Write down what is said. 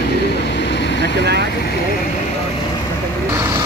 Aquela água.